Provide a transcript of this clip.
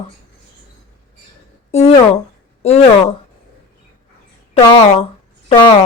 ইয়, ইয়, ট, ট।